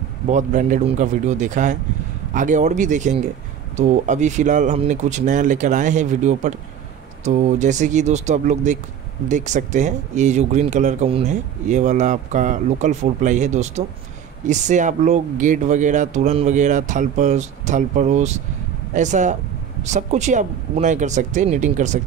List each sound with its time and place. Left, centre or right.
0.3 s speech: right